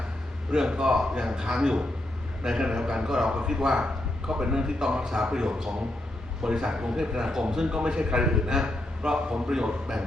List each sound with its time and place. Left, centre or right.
0.5 s a man's voice: right